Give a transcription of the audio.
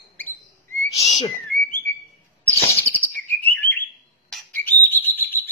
Sh.